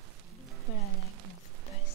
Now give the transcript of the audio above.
But I like most the best.